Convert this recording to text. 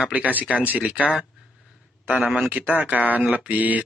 Aplikasikan silika, tanaman kita akan lebih